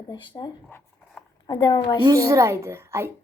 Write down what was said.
Arkadaşlar. Hadi hemen başlayalım. 100 liraydı. Ay.